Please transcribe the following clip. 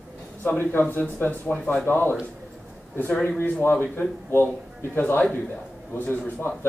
Somebody comes in, spends $25. Is there any reason why we could? Well, because I do that, was his response.